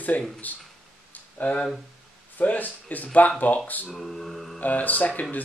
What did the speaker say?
Things. First is the Batbox. Second is